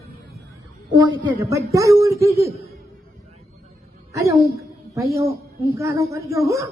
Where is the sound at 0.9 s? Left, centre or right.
Centre.